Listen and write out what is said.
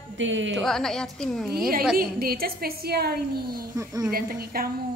Dek. Doa anak yatim. hebat Iya, ini Deca spesial ini. Didatangi kamu.